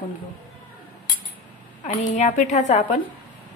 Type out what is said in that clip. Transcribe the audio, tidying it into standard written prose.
घेऊ आणि या पिठाचा आपण.